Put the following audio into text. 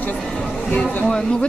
Ой, ну.